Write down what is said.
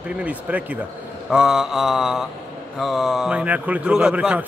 Primili iz prekida. Ma i nekoliko dobrih akcija.